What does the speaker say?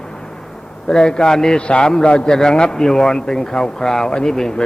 รายการที่สามเราจะระงับนิวรณ์เป็นคราวๆอันนี้เป็น